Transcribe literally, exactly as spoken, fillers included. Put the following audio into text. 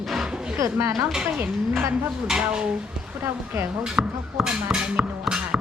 เกิดมาเนาะก็เห็นบรรพบุรุษเราผู้เฒ่าผู้แก่เขากินข้าวคั่วมาในเมนูอาหาร